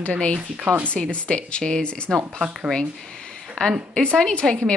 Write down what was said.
Underneath, you can't see the stitches, it's not puckering. And it's only taken me